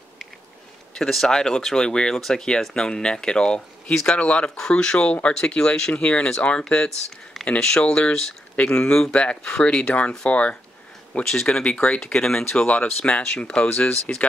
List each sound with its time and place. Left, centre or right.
0.9 s speech: centre; by 6.3 s left
7.6 s speech: centre
11.2 s speech: centre
11.7 s speech: left
12.0 s speech: centre
12.5 s speech: left